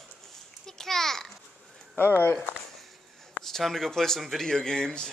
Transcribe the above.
Alright, it's time to go play some video games.